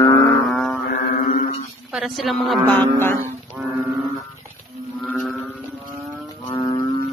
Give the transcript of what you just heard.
Para silang mga baka.